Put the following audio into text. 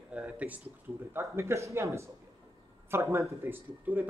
tej struktury, tak? My keszujemy sobie fragmenty tej struktury.